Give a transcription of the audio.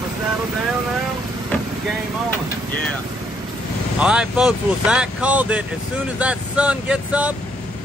Saddle down now, game on. Yeah. All right, folks, well, Zach called it. As soon as that sun gets up,